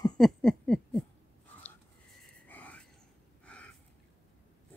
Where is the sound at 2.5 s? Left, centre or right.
Centre.